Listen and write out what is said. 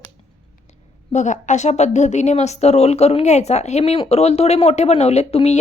बघा, अशा पद्धतीने मस्त रोल करून घ्यायचा. हे मी रोल थोडे मोठे बनवले, तुम्ही.